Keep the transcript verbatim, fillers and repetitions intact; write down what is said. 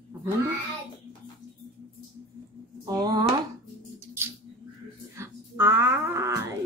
Tá vendo? Ó. Ai!